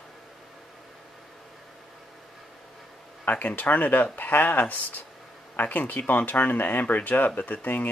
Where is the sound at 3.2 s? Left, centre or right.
Left.